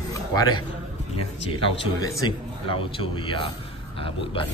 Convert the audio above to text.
Quá đẹp nhé, chỉ lau chùi vệ sinh, lau chùi bụi bẩn.